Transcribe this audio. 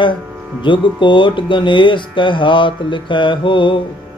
जुग कोट गणेश कै हाथ लिखैहो।